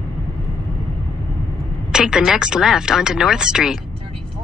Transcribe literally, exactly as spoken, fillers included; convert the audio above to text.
Take the next left onto North Street.